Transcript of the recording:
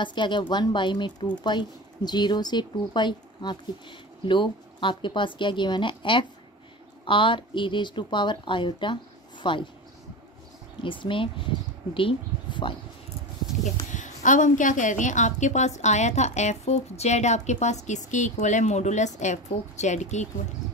क्या गया 1 बाई में 2 पाई, 0 से 2 पाई आपकी लो आपके पास क्या गिवन है f r e raise to power iota phi, इसमें डी फाई, ठीक है। अब हम क्या कह रहे हैं, आपके पास आया था F of Z आपके पास किसके इक्वल है, modulus F of Z के इक्वल।